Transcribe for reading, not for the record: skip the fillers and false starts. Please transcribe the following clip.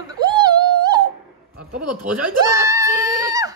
아까보다 더 잘 들어갔지.